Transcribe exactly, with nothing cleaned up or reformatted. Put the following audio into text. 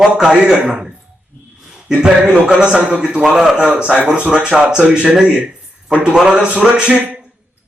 काही घडणार नाही. इनफॅक्ट मी लोकांना सांगतो की तुम्हाला आता सायबर सुरक्षा आजचा विषय नाहीये, पण तुम्हाला जर सुरक्षित.